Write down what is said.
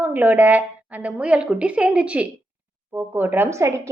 அவங்களோட அந்த முயல் குட்டி சேர்ந்துச்சு. போக்கோ ட்ரம்ஸ் அடிக்க.